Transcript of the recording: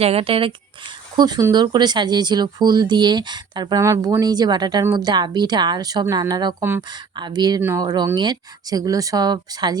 জায়গাটা এরা খুব সুন্দর করে সাজিয়েছিল ফুল দিয়ে। তারপর আমার বোন এই যে বাটাটার মধ্যে আবির আর সব নানা রকম আবির রঙের সেগুলো সব সাজিয়ে।